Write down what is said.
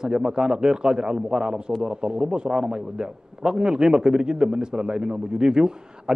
سان جيرمان كان غير قادر على المقارعة على مستوى دوري ابطال أوروبا، سرعان ما يودعه رغم القيمة الكبيرة جدا بالنسبة للاعبين الموجودين فيه.